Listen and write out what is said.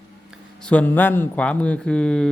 ส่วนด้านขวามือคือ